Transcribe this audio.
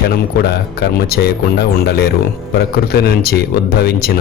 క్షణం కూడా కర్మ చేయకుండా ఉండలేరు. ప్రకృతి నుంచి ఉద్భవించిన.